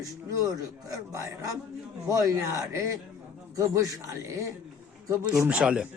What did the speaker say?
Nuri Kör Bayram, Bonyari, Kıbış Ali, Kıbış Durmuş Ali.